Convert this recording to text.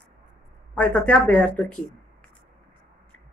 Olha, tá até aberto aqui.